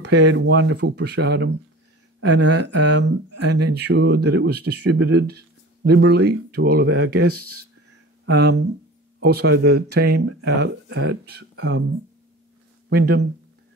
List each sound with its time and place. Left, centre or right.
0.1 s speech: right
2.3 s speech: right
2.6 s speech: right
7.2 s speech: right
8.3 s speech: right
12.9 s speech: right